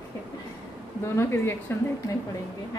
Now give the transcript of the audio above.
दोनों के रिएक्शन देखने पड़ेंगे।